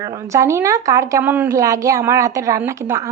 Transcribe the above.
জানি না কার কেমন লাগে আমার হাতের রান্না, কিন্তু।